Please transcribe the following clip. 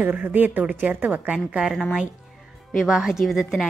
ഹൃദയത്തോട് ചേർത്ത് വെക്കാൻ കാരണമായി. വിവാഹ ജീവിതത്തിനായി.